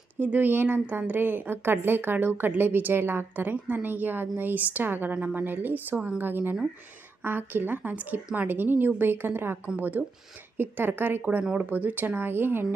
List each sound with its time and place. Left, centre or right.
0.2 s a woman's voice: right